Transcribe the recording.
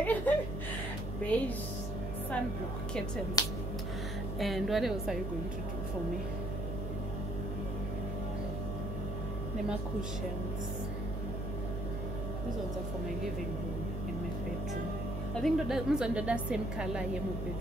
Beige sunblock curtains. And what else are you going to do for me? Nema cushions. These ones are for my living room and my bedroom. I think ndoda same color yemubedroom.